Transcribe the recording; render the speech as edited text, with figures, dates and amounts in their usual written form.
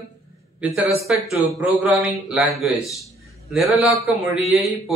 With respect to programming language. நிரலாக்க மொழியை.